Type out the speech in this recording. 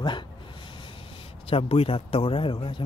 Cha bui da to ra lo ra.